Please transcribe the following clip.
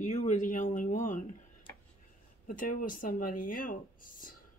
You were the only one. But there was somebody else.